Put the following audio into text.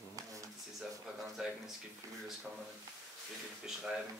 Und das ist einfach ein ganz eigenes Gefühl, das kann man nicht wirklich beschreiben.